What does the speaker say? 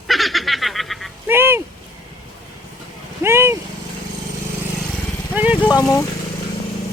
Meng! Meng! Ano ginagawa mo?